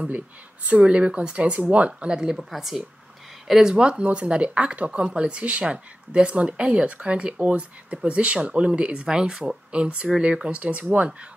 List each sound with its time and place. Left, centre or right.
0.7 s speech: right
1.9 s speech: centre
2.5 s speech: centre
3.7 s speech: centre